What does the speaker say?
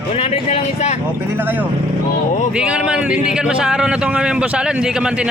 100 na lang isa. O, pili na kayo. Oo, Hindi ka naman sa araw na to ngayon, Boss Alan, hindi ka man.